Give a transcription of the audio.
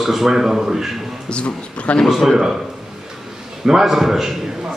Скасування даного рішення З проханням обласної ради. Немає заперечень?